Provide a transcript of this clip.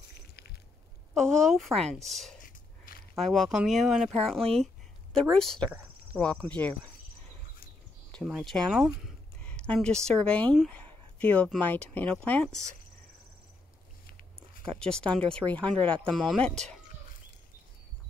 Well, hello friends. I welcome you, and apparently the rooster welcomes you to my channel. I'm just surveying a few of my tomato plants. Got just under 300 at the moment.